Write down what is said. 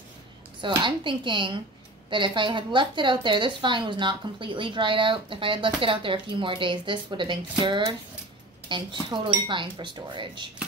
So I'm thinking that if I had left it out there, this vine was not completely dried out. If I had left it out there a few more days, this would have been cured and totally fine for storage.